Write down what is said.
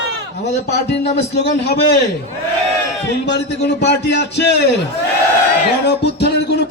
আমাদের পার্টির নামে স্লোগান হবে। ফুলবাড়িতে কোনো পার্টি আছে? গণ অভ্যুত্থানের কোনো।